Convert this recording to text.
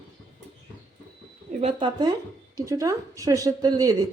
এবার তাতে কিছুটা সর্ষের তেল দিয়ে দিচ্ছি।